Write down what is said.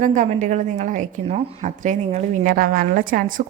കമൻറ്റുകൾ നിങ്ങൾ അയക്കുന്നോ അത്രയും നിങ്ങൾ വിന്നറാവാനുള്ള ചാൻസ്.